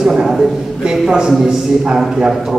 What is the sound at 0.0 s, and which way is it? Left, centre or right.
A man's voice, centre.